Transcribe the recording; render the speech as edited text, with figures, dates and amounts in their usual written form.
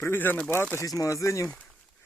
Привіз я небагато, 6 магазинів.